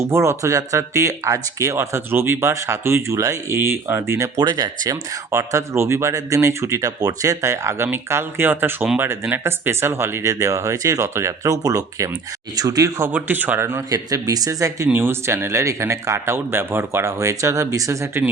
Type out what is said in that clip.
শুভ রথযাত্রাটি আজকে অর্থাৎ রবিবার 7ই জুলাই এই দিনে পড়ে যাচ্ছে, অর্থাৎ রবিবারের দিনে ছুটিটা পড়ছে। তাই আগামীকালকে অর্থাৎ সোমবারের দিন একটা স্পেশাল হলিডে দেওয়া হয়েছে এই রথযাত্রা উপলক্ষে। এই ছুটির খবরটি ছড়ানোর ক্ষেত্রে বিশেষ একটি নিউজ চ্যানেলের এখানে কাট আউট ব্যবহার করা হয়েছে, অর্থাৎ বিশেষ একটি।